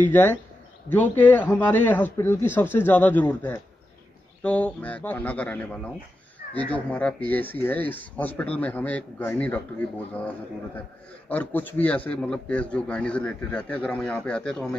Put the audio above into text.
दी जाए, जो कि हमारे हॉस्पिटल की सबसे ज़्यादा ज़रूरत है। तो मैं काना का रहने वाला हूँ। ये जो हमारा पीएचसी है, इस हॉस्पिटल में हमें एक गायनी डॉक्टर की बहुत ज़्यादा ज़रूरत है और कुछ भी ऐसे मतलब केस जो गायनी से रिलेटेड रहते हैं, अगर हम यहाँ पे आते हैं तो हमें।